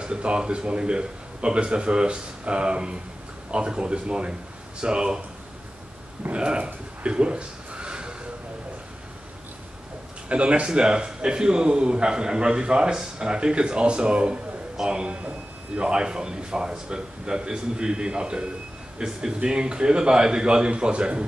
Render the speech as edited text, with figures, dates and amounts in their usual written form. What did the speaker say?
The talk this morning did publish their first article this morning. So yeah, it works. And then next to that, if you have an Android device, and I think it's also on your iPhone device, but that isn't really being updated. It's being created by the Guardian Project, who